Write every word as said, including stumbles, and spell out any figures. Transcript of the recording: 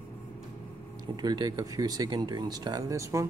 It will take a few seconds to install this one.